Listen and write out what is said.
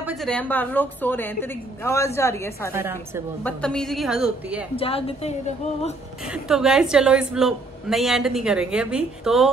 बज रहे हैं, बाहर लोग सो रहे हैं, तेरी आवाज जा रही है सारे। आराम से बोल, बदतमीजी की हद होती है। जागते रहो। तो गाइस चलो इस व्लॉग नहीं एंड नहीं करेंगे अभी तो।